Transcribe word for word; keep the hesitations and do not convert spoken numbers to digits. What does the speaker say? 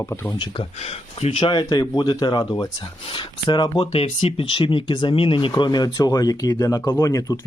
Патрончика. Включаєте і будете радуватися. Все працює, всі підшипники замінені, крім цього, який йде на колоні. Тут.